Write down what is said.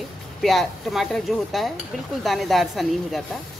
प्याज टमाटर जो होता है बिल्कुल दानेदार सा नहीं हो जाता।